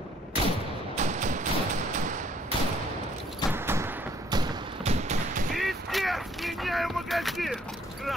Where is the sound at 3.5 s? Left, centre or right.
Centre; by 5.4 s right.